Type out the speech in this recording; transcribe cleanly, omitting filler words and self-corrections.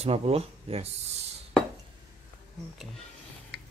50, yes. Oke.